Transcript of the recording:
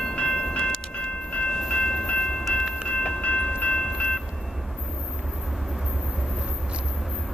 (no speech)